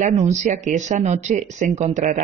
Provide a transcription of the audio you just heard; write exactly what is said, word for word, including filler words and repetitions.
Anuncia que esa noche se encontrará.